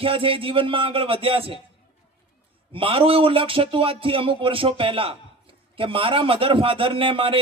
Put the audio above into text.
છે, એ જીવનમાં આગળ વધ્યા છે. મારું એવું લક્ષ્ય હતું આજથી અમુક વર્ષો પહેલા કે મારા મધર ફાધરને મારે.